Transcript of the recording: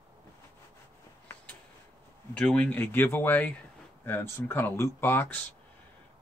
Doing a giveaway and some kind of loot box.